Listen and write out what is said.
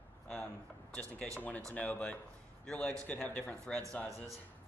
Just in case you wanted to know, but your legs could have different thread sizes.